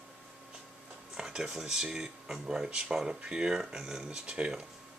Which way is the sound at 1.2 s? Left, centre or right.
Centre.